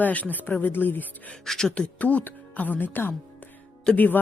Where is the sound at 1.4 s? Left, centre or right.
Centre.